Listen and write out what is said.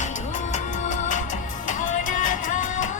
ধরা।